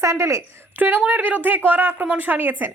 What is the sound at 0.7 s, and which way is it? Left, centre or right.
A woman's voice, right.